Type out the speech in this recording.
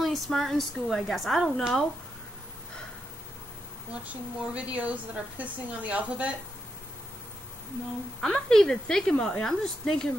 Smart in school, I guess. I don't know. Watching more videos that are pissing on the alphabet? No. I'm not even thinking about it. I'm just thinking.